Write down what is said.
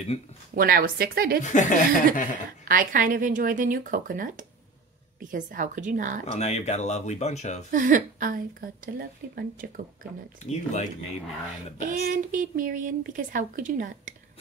Didn't. When I was 6, I did. I kind of enjoy the new coconut because how could you not? Well, now you've got a lovely bunch of. I've got a lovely bunch of coconuts. You like Maid Marian the best. And Maid Marian, because how could you not?